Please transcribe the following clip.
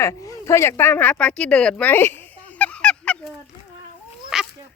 เธออยากตามหาปลากี้เดิดไหม เดิดไม่ว่าโอ้ยเจอ